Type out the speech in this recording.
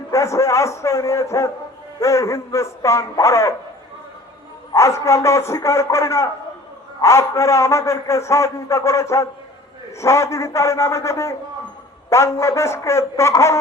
দেশে আশ্রয় নিয়েছেন এই হিন্দুস্তান ভারত। আজকে আমরা অস্বীকার করি না, আপনারা আমাদেরকে সহযোগিতা করেছেন। সহযোগিতার নামে যদি বাংলাদেশকে দখল।